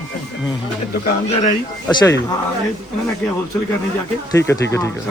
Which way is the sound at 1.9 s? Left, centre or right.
Centre.